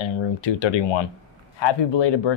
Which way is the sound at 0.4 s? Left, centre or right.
Left.